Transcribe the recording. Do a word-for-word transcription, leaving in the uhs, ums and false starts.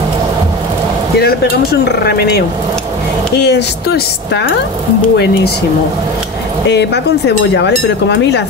Y ahora le pegamos un remeneo. Y esto está buenísimo. Eh, va con cebolla, ¿vale? Pero como a mí la